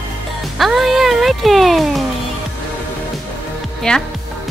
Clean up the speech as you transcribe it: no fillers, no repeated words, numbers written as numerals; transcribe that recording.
Oh yeah, I like it. Yeah?